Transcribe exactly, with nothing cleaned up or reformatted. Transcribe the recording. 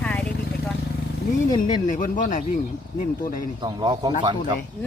ถ่ายเลขวิ่งไปก่อน มีเน้นๆในเพิ่นบ่น่ะวิ่งเน้นตัวใดนี่ ต้องรอความฝันครับ หนักตัวใด